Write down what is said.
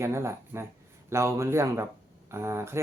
ยนแล้วล่ะนะเรามันเรื่องแบบเขาเรียก